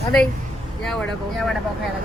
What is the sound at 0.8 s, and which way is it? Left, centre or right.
Speech, centre.